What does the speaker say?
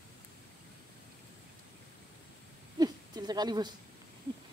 Ih, kecil sekali, bos.